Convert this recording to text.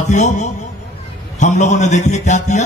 साथियों, हम लोगों ने देखिए क्या किया।